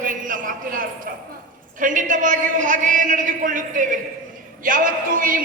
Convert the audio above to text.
ನಿನ್ನ ಮಾತಿನ ಅರ್ಥ. ಖಂಡಿತವಾಗಿಯೂ ಹಾಗೆಯೇ ನಡೆದುಕೊಳ್ಳುತ್ತೇವೆ. ಯಾವತ್ತೂ ಈ.